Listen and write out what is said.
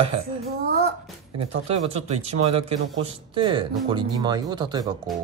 すごい。例えばちょっと1枚だけ残して、残り2枚を例えばこ。